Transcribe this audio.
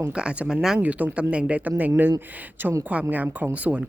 ก็อาจจะมานั่งอยู่ตรงตำแหน่งใดตำแหน่งหนึ่งชมความงามของสวน